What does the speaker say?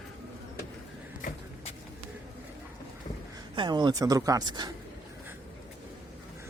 Вулиця Друкарська.